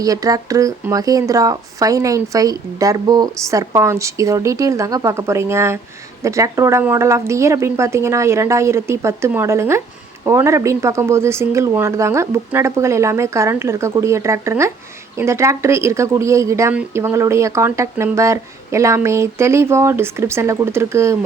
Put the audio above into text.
Tractor Mahindra 595 turbo Sarpanch. இதோட detail தாங்க பார்க்க போகிறீங்க. இந்த டிராக்டரோட model of the year அப்படின்னு பார்த்தீங்கன்னா 2010 மாடலுங்க. ஓனர் அப்படின்னு பார்க்கும்போது சிங்கிள் ஓனர் தாங்க. புக் நடப்புகள் எல்லாமே கரண்ட்டில் இருக்கக்கூடிய டிராக்டருங்க. இந்த டிராக்டர் இருக்கக்கூடிய இடம், இவங்களுடைய கான்டாக்ட் நம்பர் எல்லாமே தெளிவாக டிஸ்கிரிப்ஷனில் கொடுத்துருக்கு.